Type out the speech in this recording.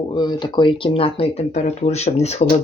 такої кімнатної температури, щоб не схолодало.